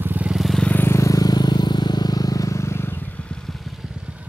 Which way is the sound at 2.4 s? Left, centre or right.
Left.